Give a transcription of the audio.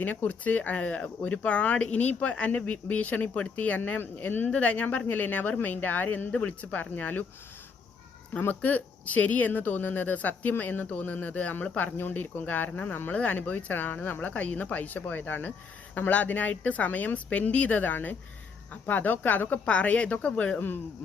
ഇതിനെക്കുറിച്ച് ഒരുപാട് ഇനിയിപ്പോൾ എന്നെ ഭീഷണിപ്പെടുത്തി എന്നെ എന്ത്, ഞാൻ പറഞ്ഞില്ലേ, നെവർ മൈൻഡ്. ആരെന്ത് വിളിച്ച് പറഞ്ഞാലും നമുക്ക് ശരി എന്ന് തോന്നുന്നത്, സത്യം എന്ന് തോന്നുന്നത് നമ്മൾ പറഞ്ഞുകൊണ്ടിരിക്കും. കാരണം നമ്മൾ അനുഭവിച്ചതാണ്, നമ്മളെ കയ്യിൽ നിന്ന് പൈസ പോയതാണ്, നമ്മൾ അതിനായിട്ട് സമയം സ്പെൻഡ് ചെയ്തതാണ്. അപ്പം അതൊക്കെ പറയുക, ഇതൊക്കെ.